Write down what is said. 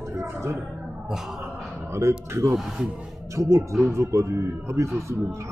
계속 하잖아. 안에 제가 무슨 처벌 불원서까지 합의서 쓰고 다.